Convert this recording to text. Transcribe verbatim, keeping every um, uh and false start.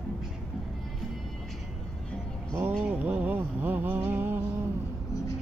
Oh, oh, oh, oh.